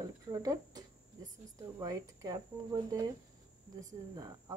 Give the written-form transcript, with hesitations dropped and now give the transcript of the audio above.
Product. This is the white cap over there. This is the